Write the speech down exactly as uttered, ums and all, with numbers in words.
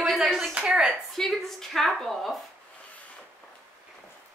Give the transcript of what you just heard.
It's actually carrots. Can't get this cap off.